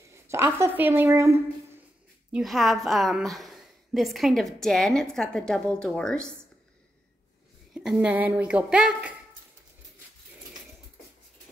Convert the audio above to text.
So off the family room, you have this kind of den. It's got the double doors. And then we go back.